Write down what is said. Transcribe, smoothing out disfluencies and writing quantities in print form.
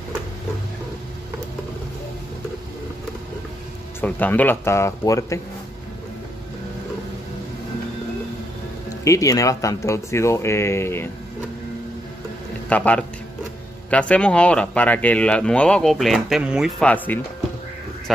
Soltándola, está fuerte. Y tiene bastante óxido esta parte. ¿Qué hacemos ahora? Para que el nuevo acople entre muy fácil.